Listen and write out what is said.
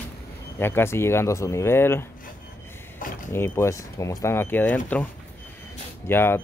Ya casi llegando a su nivel. Y pues como están aquí adentro, ya.